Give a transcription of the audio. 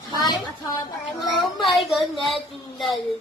Time, time, Oh my goodness.